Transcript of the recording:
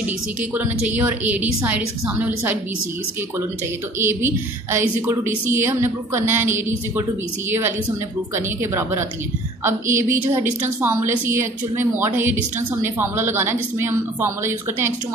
DC के equal होना चाहिए और AD side इसके सामने वाली साइड BC इसके इक्वल होनी चाहिए। तो AB is equal to DC ये हमने प्रूव करना है and AD is equal to BC, ये वैल्यूज हमने प्रूव करनी है कि बराबर आती हैं। अब AB जो है डिस्टेंस फार्मूले से, ये एक्चुअल में मॉड है, ये डिस्टेंस हमने फार्मूला लगाना है जिसमें हम फार्मूला यूज़ करते हैं x2।